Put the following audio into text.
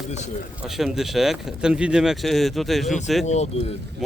Dyszek. 8 dyszek. Ten widymek tutaj żółty. Młody.